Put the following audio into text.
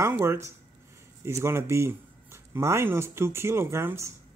Downwards is going to be minus 2 kilograms.